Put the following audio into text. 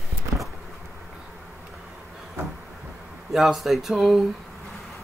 Y'all stay tuned.